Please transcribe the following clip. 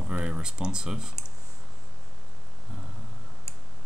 Very responsive.